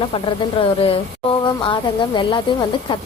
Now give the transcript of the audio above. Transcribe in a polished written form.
பண்ணுறதுன்ற ஒரு கோபம், ஆதங்கம் எல்லாத்தையும் வந்து.